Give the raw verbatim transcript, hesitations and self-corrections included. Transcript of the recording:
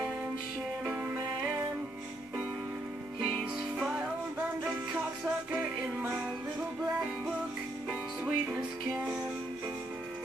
Man. He's filed under cocksucker in my little black book, Sweetness Can.